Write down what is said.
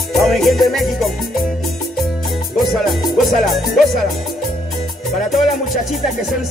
Vamos, mi gente de México. Gózala, gózala, gózala. Para todas las muchachitas que son